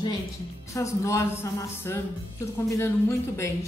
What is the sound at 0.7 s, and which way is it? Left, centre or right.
A woman's voice, centre.